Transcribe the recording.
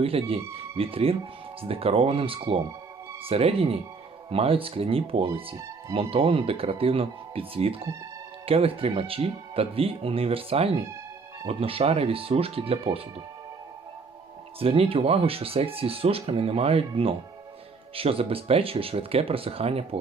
Вигляді вітрин з декорованим склом. Всередині мають скляні полиці, вмонтовану декоративну підсвітку, келих-тримачі та дві універсальні одношарові сушки для посуду. Зверніть увагу, що секції з сушками не мають дно, що забезпечує швидке просихання посуду.